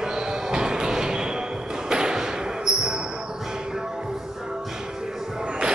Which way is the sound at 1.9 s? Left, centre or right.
Centre.